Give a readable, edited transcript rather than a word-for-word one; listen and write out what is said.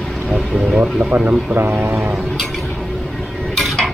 ซอสปรุงรสแล้วก็น้ำปลา